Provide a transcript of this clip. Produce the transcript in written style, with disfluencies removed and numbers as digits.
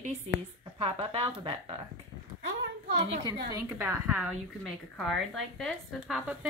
ABCs, a pop-up alphabet book. I want And you can think about how you could make a card like this with pop-up.